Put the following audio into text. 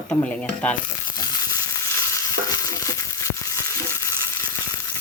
கொத்தமல்லிங்க தாளிக்கிறதுக்கு.